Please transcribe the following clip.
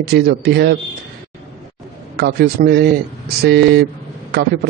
चीज़ होती है, काफ़ी उसमें से काफ़ी।